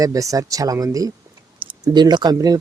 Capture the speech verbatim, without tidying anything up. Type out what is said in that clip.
Best sir చాలా మంది. దీంట్లో కంపెనీలు.